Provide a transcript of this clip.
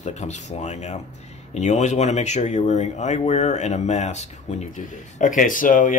That comes flying out. And you always want to make sure you're wearing eyewear and a mask when you do this. Okay, so yeah,